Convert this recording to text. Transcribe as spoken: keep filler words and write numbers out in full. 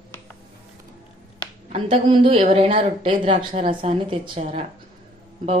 అంతకుముందు ఎవరైనా రొట్టె, ద్రాక్షారసాన్ని తెచ్చారా?